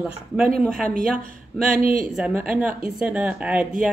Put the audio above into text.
ماني محاميه، ماني زعما أنا انسانه عادية.